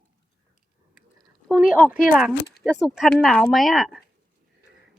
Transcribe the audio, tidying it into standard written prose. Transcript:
พรุ่งนี้ออกทีหลังจะสุกทันหนาวไหมอ่ะ